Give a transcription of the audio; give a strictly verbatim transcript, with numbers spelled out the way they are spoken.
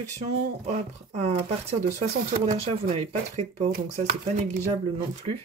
À partir de soixante euros d'achat, vous n'avez pas de frais de port, donc ça c'est pas négligeable non plus.